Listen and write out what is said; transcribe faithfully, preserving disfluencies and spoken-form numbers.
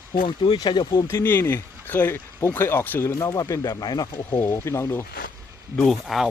ฮวงจุ้ยชัยภูมิที่นี่นี่เคยผมเคยออกสื่อแล้วเนาะว่าเป็นแบบไหนเนาะโอ้โห พี่น้องดู ดูอ้าว